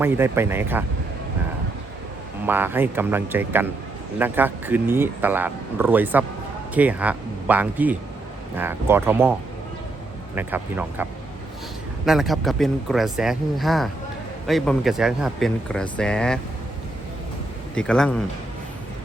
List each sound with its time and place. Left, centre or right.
0.0 s speech: centre
2.5 s speech: centre
10.3 s speech: centre
12.0 s speech: centre
17.7 s speech: centre